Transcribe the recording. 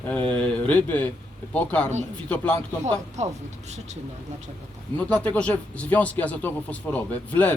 Ryby, pokarm, fitoplankton. Powód, przyczyna, dlaczego tak? No dlatego, że związki azotowo-fosforowe